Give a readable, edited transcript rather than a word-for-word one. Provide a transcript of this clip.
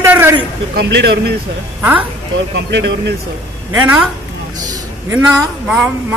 Ready. Complete ఎవరి మీద sir? Complete ఎవరి మీద సార్? నేనా? నిన్న మా